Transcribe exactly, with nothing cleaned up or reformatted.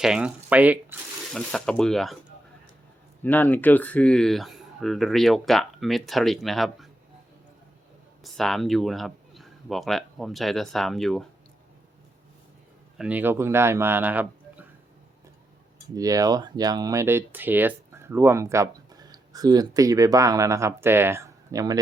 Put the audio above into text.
ข็งเป๊กมันสักกระเบือ นั่นก็คือเรียวกะเมทัลลิกนะครับ สาม ยู นะครับ บอกแล้วผมใช้แต่ สาม ยู อันนี้ก็เพิ่งได้มานะครับ เดี๋ยวยังไม่ได้ test ร่วมกับคือตีไปบ้างแล้วนะครับ แต่ยังไม่ได้